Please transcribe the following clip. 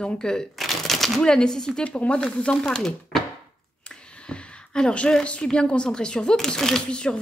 Donc, d'où la nécessité pour moi de vous en parler. Alors, je suis bien concentrée sur vous puisque je suis sur